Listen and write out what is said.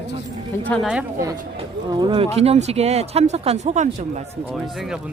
괜찮아요? 네. 오늘 기념식에 참석한 소감 좀 말씀 좀 해주세요.